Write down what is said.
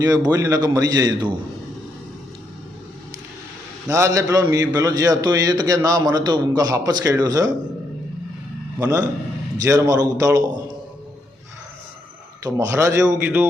બોલ, નકર મરી જાય તું. ના, એટલે પેલો જે હતો એ તો કે ના, મને તો હાપ જ કરડ્યો છે, મને ઝેર મારો ઉતાળો. તો મહારાજે એવું કીધું.